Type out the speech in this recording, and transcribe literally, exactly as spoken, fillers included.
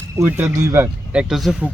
ওইটা দুই ভাগ, একটা হচ্ছে।